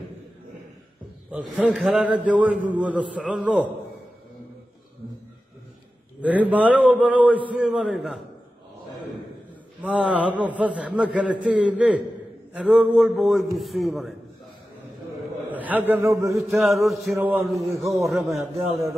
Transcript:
Bal tan kalena dee waynu wada soconno, berri maalin walbana way isu imanaynaa, ma hadba fasax ma kala tegayne, aroor walba waynu isu imanaynaa. Bal xaggana berritaa aroortiina waanu idinka warramay haddii alla.